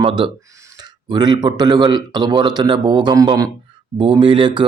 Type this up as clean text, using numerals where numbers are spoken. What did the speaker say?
ഉരുൾപൊട്ടലുകൾ, അതുപോലെ തന്നെ ഭൂകമ്പം, ഭൂമിയിലേക്ക്.